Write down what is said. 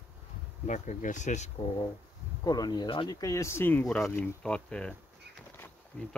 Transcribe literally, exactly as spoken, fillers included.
Dacă găsesc o colonie, adică e singura din toate, din toate.